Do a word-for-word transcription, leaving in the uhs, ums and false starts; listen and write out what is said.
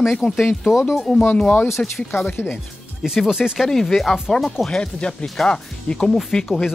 Também contém todo o manual e o certificado aqui dentro. E se vocês querem ver a forma correta de aplicar e como fica o resultado,